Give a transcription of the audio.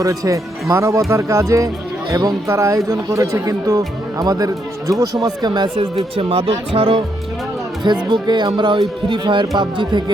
করেছে মানবতার কাজে এবং তারা আয়োজন করেছে, কিন্তু আমাদের যুব সমাজকে মেসেজ দিচ্ছে মাদক ছাড়ো। ফেসবুকে আমরা ওই free fire PUBG থেকে।